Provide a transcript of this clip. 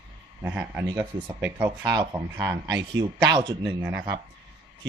นะฮะ อันนี้ก็คือสเปคคร่าวๆของทาง iQOO 9.1 นะครับ